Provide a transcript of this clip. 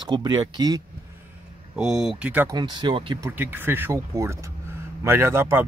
Descobrir aqui o que que aconteceu aqui, por que que fechou o curto. Mas já dá pra